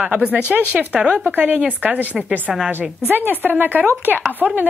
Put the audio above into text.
Обозначающее второе поколение сказочных персонажей. Задняя сторона коробки оформлена.